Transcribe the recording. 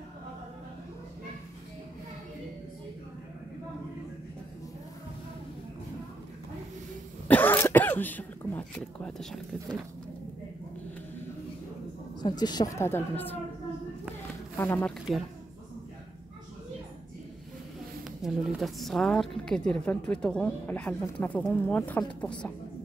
نشوف لكم هاد التريكو هذا شحال كدير. سنتي الشورت هذا البنات، أنا marque ديالو ديال الوليدات الصغار، كان كيدير 28 اورو على حال 29 euros، moins 30%.